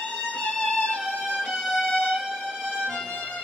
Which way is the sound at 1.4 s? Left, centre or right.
Centre.